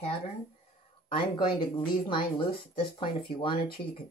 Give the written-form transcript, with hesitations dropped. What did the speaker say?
Pattern. I'm going to leave mine loose at this point. If you wanted to, you could